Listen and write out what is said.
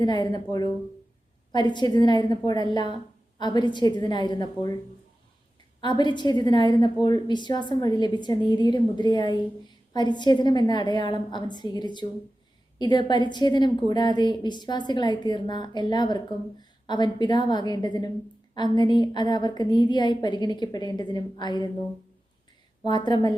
പരിച്ഛേദിതനായിരുന്നപ്പോഴോ? പരിച്ഛേദിതനായിരുന്നപ്പോഴല്ല, അപരിച്ഛേദിതനായിരുന്നപ്പോൾ. അപരിച്ഛേദിതനായിരുന്നപ്പോൾ വിശ്വാസം വഴി ലഭിച്ച നീതിയുടെ മുദ്രയായി പരിച്ഛേദനം എന്ന അടയാളം അവൻ സ്വീകരിച്ചു. ഇത് പരിച്ഛേദനം കൂടാതെ വിശ്വാസികളായി തീർന്ന എല്ലാവർക്കും അവൻ പിതാവാകേണ്ടതിനും അങ്ങനെ അത് അവർക്ക് നീതിയായി പരിഗണിക്കപ്പെടേണ്ടതിനും ആയിരുന്നു. മാത്രമല്ല.